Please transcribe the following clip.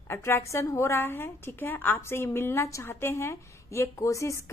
Attraction हो रहा है, ठीक है, आपसे ये मिलना चाहते हैं, ये कोशिश।